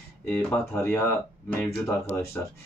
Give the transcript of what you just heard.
batarya mevcut arkadaşlar.